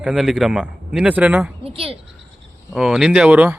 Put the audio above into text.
ಕನ್ನಳ್ಳಿ ಗ್ರಾಮ. ನಿನ್ನ ಹೆಸರೇನು? ನಿಖಿಲ್. ಓ, ನಿಂದೆ ಅವರು?